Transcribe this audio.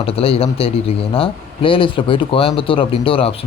மாவட்டத்தில் இடம் தேடிட்டு இருக்கீங்கன்னா, ப்ளேலிஸ்ட்டில் போய்ட்டு கோயம்புத்தூர் அப்படின்ட்டு ஒரு ஆப்ஷன்.